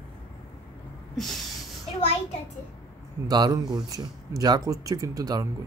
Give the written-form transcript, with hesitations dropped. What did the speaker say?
এর হোয়াইট আছে। দারুণ করছে, যা করছে কিন্তু দারুণ করছে।